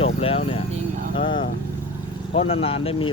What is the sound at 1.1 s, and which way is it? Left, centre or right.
Speech, centre.